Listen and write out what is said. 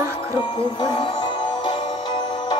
Крокуве.